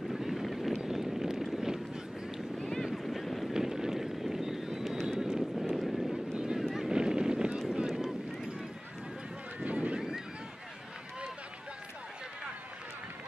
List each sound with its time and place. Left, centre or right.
0.1 s vehicle: centre
2.8 s boat: centre
3.5 s vehicle: centre
6.9 s boat: centre
7.8 s vehicle: centre
9.6 s a sound: right
9.9 s a sound: centre